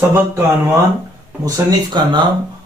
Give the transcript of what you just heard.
सबक का उन्वान, मुसन्निफ़ का नाम।